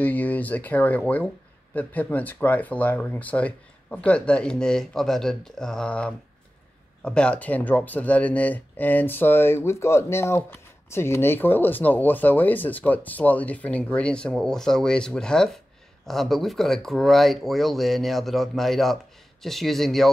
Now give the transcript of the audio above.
Use a carrier oil, but peppermint's great for layering. So I've got that in there. I've added about 10 drops of that in there. And so we've got now, it's a unique oil. It's not OrthoEase. It's got slightly different ingredients than what OrthoEase would have. But we've got a great oil there now that I've made up just using the old